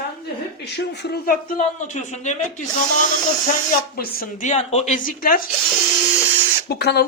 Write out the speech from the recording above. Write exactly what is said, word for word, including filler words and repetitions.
Sen de hep işin fırıldaklığını anlatıyorsun. Demek ki zamanında sen yapmışsın diyen o ezikler bu kanalı.